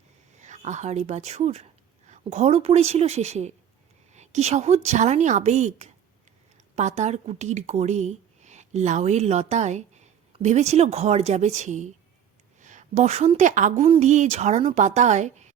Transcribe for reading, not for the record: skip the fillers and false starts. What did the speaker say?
আহারে বাছুর, ঘরও পড়েছিল শেষে। কি সহজ জ্বালানি আবেগ। পাতার কুটির গড়ে লাউয়ের লতায় ভেবেছিল ঘর যাবে ছেয়ে। বসন্তে আগুন দিয়ে ঝরানো পাতায়।